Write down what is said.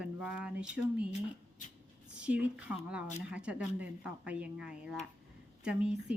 กันว่าในช่วงนี้ ชีวิตของเรานะคะจะดำเนินต่อไปยังไงและ จะมีสิ่ง